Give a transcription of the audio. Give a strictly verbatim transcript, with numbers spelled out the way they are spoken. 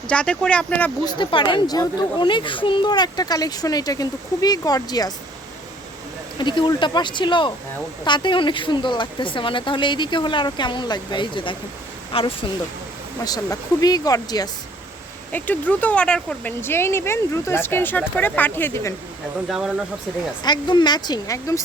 যাতে করে আপনারা বুঝতে পারেন, যেহেতু অনেক সুন্দর একটা কালেকশন, এটা কিন্তু খুবই গর্জিয়াস। এটা কি উল্টা পাশ ছিল? হ্যাঁ, উল্টো। তাতেই অনেক সুন্দর লাগতেছে, মানে তাহলে এইদিকে হলে আরো কেমন লাগবে। এই যে দেখেন, আরো সুন্দর, মাশাআল্লাহ, খুবই গর্জিয়াস। একটু দ্রুত অর্ডার করবেন, যেই নেবেন দ্রুত স্ক্রিনশট করে পাঠিয়ে দিবেন। একদম জামার সব সেটিং আছে। একদম ম্যাচিং, একদম।